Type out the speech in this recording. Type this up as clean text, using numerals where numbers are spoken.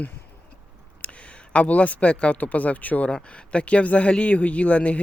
А була спека ото позавчора. Так я взагалі його їла не.